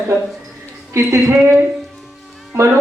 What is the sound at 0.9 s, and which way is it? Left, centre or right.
Speech, right.